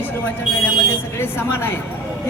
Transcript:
वैष्णवाच्या मेळ्यामध्ये सगळे समान आहेत.